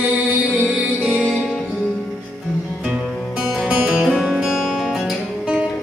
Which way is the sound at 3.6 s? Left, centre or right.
Centre.